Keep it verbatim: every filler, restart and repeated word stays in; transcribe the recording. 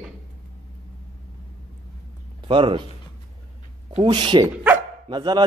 تفرج. Couché. مازال.